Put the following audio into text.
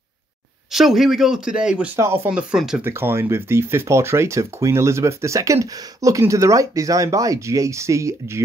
So here we go today. We'll start off on the front of the coin with the fifth portrait of Queen Elizabeth II, looking to the right, designed by J.C.